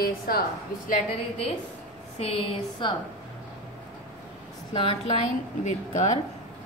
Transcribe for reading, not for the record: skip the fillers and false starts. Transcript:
Sesa. Which letter is this? Sesa. Slant line with curve.